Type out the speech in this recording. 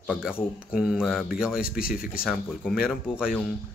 Kung bigyan ko kayo specific example, kung meron po kayong